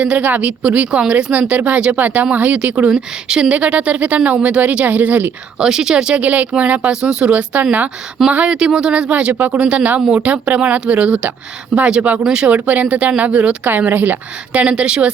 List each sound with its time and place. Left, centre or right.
0.0 s speech: right
2.9 s speech: centre; by 5.3 s right
5.5 s speech: centre
12.5 s speech: right